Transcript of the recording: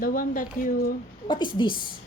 The one that you What is this?